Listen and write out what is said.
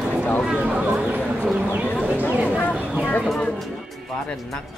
Varennak.